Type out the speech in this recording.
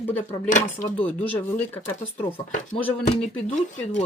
Буде проблема з водою, дуже велика катастрофа. Може, вони не підуть під воду.